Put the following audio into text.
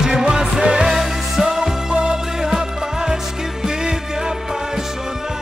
Mademoiselle, sou um pobre rapaz que vive apaixonado.